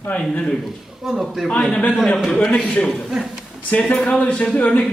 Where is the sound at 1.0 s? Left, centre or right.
Centre.